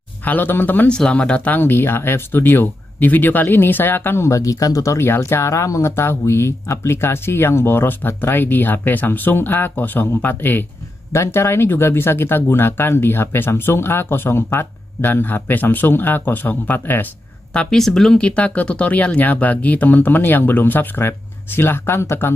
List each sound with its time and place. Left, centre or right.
0.2 s speech: left
0.8 s speech: centre; by 4.3 s left
4.3 s speech: left
5.0 s speech: left
17.6 s speech: centre
18.2 s speech: centre; by 22.3 s left